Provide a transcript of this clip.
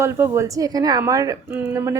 গল্প বলছি। এখানে আমার মানে।